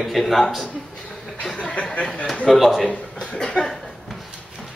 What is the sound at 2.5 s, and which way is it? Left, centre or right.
Speech, centre.